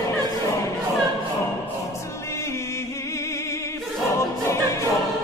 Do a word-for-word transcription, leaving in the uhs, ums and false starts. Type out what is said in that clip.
Sleep for me.